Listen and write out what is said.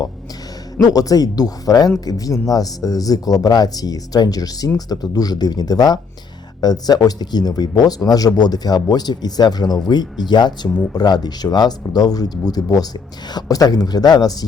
Ну, оцей дух Френк, він у нас з колаборації Stranger Things, тобто дуже дивні дива. Це ось такий новий бос. У нас вже було дофіга босів, і це вже новий. І я цьому радий, що у нас продовжують бути боси. Ось так він виглядає. У нас.